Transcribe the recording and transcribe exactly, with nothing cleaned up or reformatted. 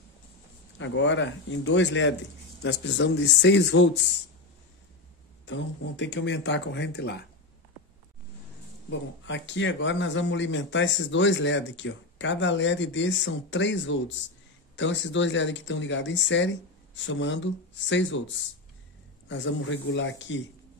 Agora, em dois L E D, nós precisamos de seis volts. Então, vamos ter que aumentar a corrente lá. Bom, aqui agora nós vamos alimentar esses dois L E D aqui, ó. Cada L E D desses são três volts. Então, esses dois L E D aqui estão ligados em série, somando seis volts. Nós vamos regular aqui.